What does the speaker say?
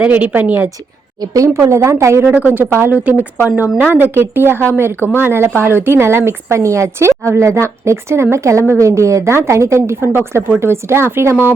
Ready பண்ணியாச்சு. எப்பயும் போல தான் தயிரோட கொஞ்சம் பால் ஊற்றி மிக்ஸ் பண்ணோம்னா அந்த கெட்டியாகாமல் இருக்குமா, அதனால் பால் ஊற்றி நல்லா மிக்ஸ் பண்ணியாச்சு. அவ்வளோதான். நெக்ஸ்ட்டு நம்ம கிளம்ப வேண்டியது தான். தனித்தனி டிஃபன் பாக்ஸில் போட்டு வச்சுட்டு அஃப்ரீன் அம்மாவும்.